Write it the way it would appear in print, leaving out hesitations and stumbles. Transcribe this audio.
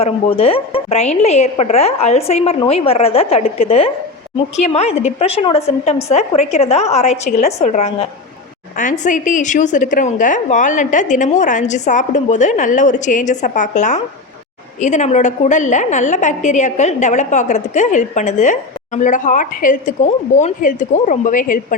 வரும்போது பிரெயினில் ஏற்படுற அல்சைமர் நோய் வர்றதை தடுக்குது. முக்கியமாக இது டிப்ரெஷனோட சிம்டம்ஸை குறைக்கிறதா ஆராய்ச்சிகளை சொல்கிறாங்க. ஆங்ஸைட்டி இஷ்யூஸ் இருக்கிறவங்க வால்நட்டை தினமும் ஒரு 5 சாப்பிடும்போது நல்ல ஒரு சேஞ்சஸை பார்க்கலாம். இது நம்மளோட குடலில் நல்ல பாக்டீரியாக்கள் டெவலப் ஆகிறதுக்கு ஹெல்ப் பண்ணுது. நம்மளோட ஹார்ட் ஹெல்த்துக்கும் போன் ஹெல்த்துக்கும் ரொம்பவே ஹெல்ப் பண்ணுது.